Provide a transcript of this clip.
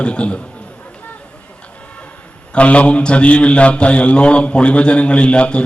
എടുക്കുന്നത്. കള്ളവും ചതിയുമില്ലാത്ത, എള്ളോളം പൊളിവചനങ്ങളില്ലാത്ത ഒരു